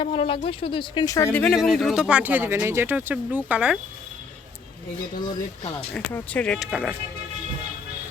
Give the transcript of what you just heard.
ভালো লাগবে শুধু স্ক্রিনশট দিবেন এবং দ্রুত পাঠিয়ে দিবেন। এই যেটা হচ্ছে ব্লু কালার, এই যেটা হলো রেড কালার, এটা হচ্ছে রেড কালার।